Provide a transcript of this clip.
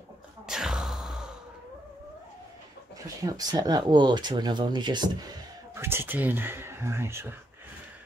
Bloody upset that water when I've only just put it in. Right.